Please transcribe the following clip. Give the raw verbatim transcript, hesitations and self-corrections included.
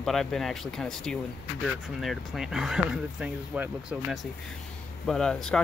But I've been actually kind of stealing dirt from there to plant around other things. Is why it looks so messy. But uh, Scotch.